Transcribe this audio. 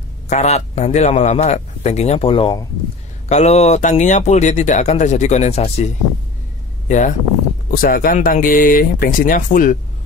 Karat, nanti lama-lama tangkinya bolong. Kalau tangkinya full dia tidak akan terjadi kondensasi ya. Usahakan tangki bensinnya full.